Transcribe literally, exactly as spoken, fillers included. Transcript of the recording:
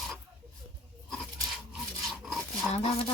গাঁদা।